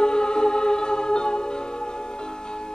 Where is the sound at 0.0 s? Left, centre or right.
Left.